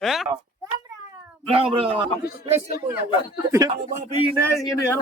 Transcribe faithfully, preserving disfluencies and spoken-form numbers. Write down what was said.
હે? રામ રામ. સ્પેશિયલ. બાપ ઈ નહીં એને.